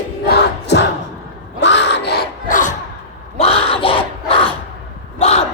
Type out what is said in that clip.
민노총 망했다! 망했다!